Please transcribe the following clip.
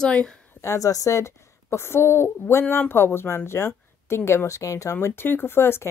So, as I said before, when Lampard was manager, didn't get much game time. When Tuchel first came